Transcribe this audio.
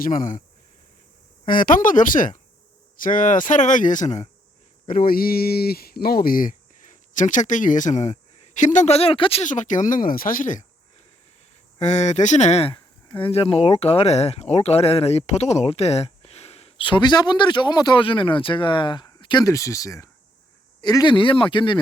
지만은 방법이 없어요. 제가 살아가기 위해서는, 그리고 이 농업이 정착되기 위해서는 힘든 과정을 거칠 수밖에 없는 건 사실이에요. 대신에 이제 뭐 올 가을에 아니라 이 포도가 나올 때 소비자분들이 조금만 도와주면은 제가 견딜 수 있어요. 1년, 2년만 견디면.